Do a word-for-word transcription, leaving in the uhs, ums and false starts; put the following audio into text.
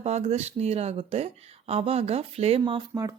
ಭಾಗದಷ್ಟು ನೀರಾಗುತ್ತೆ. ಆವಾಗ flame of ಮಾಡ್ಕೊಂಡು.